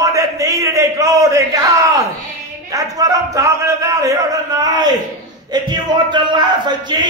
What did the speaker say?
That needed it. Glory to God. That's what I'm talking about here tonight. If you want the life of Jesus,